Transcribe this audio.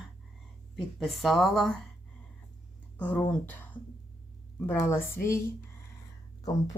Підписала. Ґрунт брала свій.